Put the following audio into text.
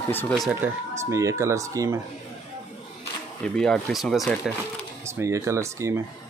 पीसों का सेट है, इसमें ये कलर स्कीम है। ये भी 8 पीसों का सेट है, इसमें ये कलर स्कीम है।